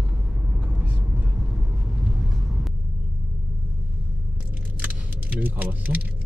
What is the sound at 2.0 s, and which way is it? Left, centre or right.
Vehicle, centre.